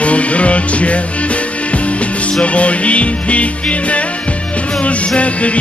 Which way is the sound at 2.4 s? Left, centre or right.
Left.